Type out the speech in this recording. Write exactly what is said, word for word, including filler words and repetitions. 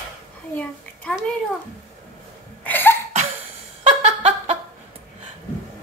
早く食べろ。